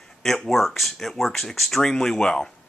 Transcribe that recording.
It works. It works extremely well.